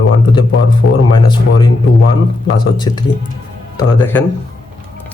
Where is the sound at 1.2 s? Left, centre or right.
Centre.